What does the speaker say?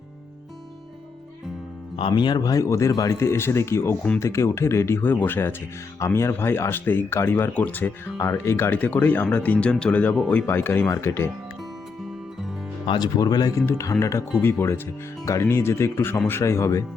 আমি আর ভাই ওদের বাড়িতে এসে দেখি ও ঘুম থেকে উঠে রেডি হয়ে বসে আছে। আমি আর ভাই আসতেই গাড়ি বার করছে, আর এই গাড়িতে করেই আমরা তিনজন চলে যাব ওই পাইকারি মার্কেটে। আজ ভোরবেলায় কিন্তু ঠান্ডাটা খুবই পড়েছে, গাড়ি নিয়ে যেতে একটু সমস্যাই হবে।